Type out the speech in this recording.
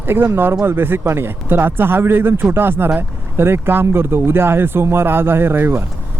एकदम normal basic पाणी आहे. तर आजचा हा व्हिडिओ एकदम छोटा असणार आहे. तर एक काम करतो, उद्या आहे सोमवार, आज आहे रविवार.